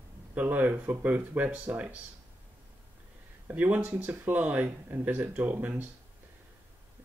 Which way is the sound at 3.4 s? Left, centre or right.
Right.